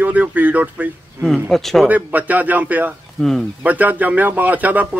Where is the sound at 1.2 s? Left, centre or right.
Right.